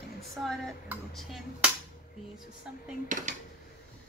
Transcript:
Inside it, a little tin we use for something.